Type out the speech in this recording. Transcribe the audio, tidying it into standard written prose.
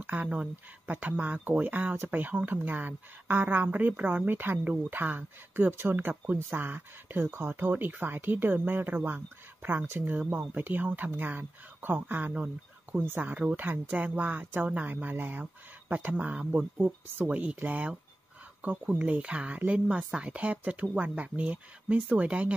อานนท์ปัทมาโกยอ้าวจะไปห้องทำงาน อารามรีบร้อนไม่ทันดูทาง เกือบชนกับคุณสา เธอขอโทษอีกฝ่ายที่เดินไม่ระวัง พลางชะเง้อมองไปที่ห้องทำงานของอานนท์คุณสารู้ทันแจ้งว่าเจ้านายมาแล้ว ปัทมาบ่นอุบสวยอีกแล้ว ก็คุณเลขาเล่นมาสายแทบจะทุกวันแบบนี้ไม่สวยได้ไง